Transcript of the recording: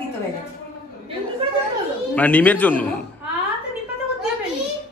মানে নিমের জন্য।